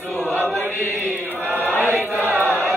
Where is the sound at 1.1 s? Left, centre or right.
Right.